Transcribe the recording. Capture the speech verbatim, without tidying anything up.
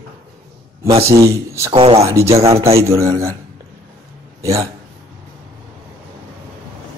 Masih sekolah di Jakarta itu rekan-rekan. Ya.